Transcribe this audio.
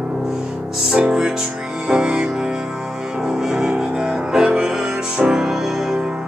A secret dreamer that never shows.